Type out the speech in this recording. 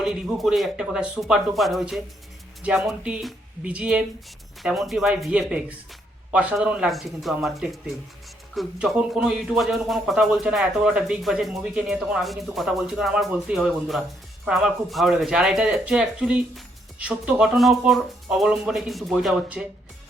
Review করে একটা কথায় সুপার ডুপার হয়েছে, যেমনটি বিজিএম তেমনটি ভাই ভিএফএক্স অসাধারণ লাগছে কিন্তু আমার দেখতে। যখন কোনো ইউটিউবার যখন কোনো কথা বলছে না এত বড় একটা বিগ বাজেট মুভিকে নিয়ে, তখন আমি কিন্তু কথা বলছি, কারণ আমার বলতেই হবে বন্ধুরা, কারণ আমার খুব ভালো লেগেছে। আর এটা হচ্ছে অ্যাকচুয়ালি সত্য ঘটনার উপর অবলম্বনে কিন্তু বইটা হচ্ছে।